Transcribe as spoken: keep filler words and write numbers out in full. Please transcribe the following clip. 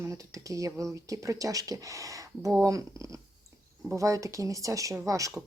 У мене тут такі є великі протяжки, бо бувають такі місця, що важко.